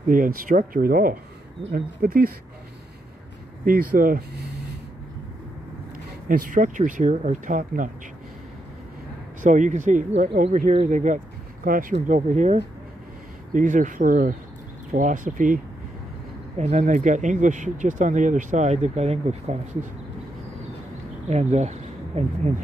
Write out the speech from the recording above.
The instructor at all. But these instructors here are top notch. So you can see right over here, they've got classrooms over here. These are for philosophy. And then they've got English just on the other side. They've got English classes. And